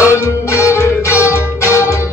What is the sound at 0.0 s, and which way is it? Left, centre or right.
Music, left.